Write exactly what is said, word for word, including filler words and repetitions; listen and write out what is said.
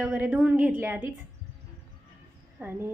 वगैरे धुवून घेतले आधीच आणि.